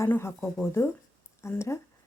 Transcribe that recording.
ಹಾಕ್ಕೋಬೋದು. ಅಂದ್ರೆ.